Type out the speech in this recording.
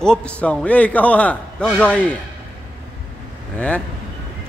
Opção. E aí, Cauã? Dá um joinha. É?